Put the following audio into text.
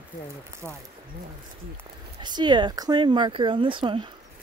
I see a claim marker on this one.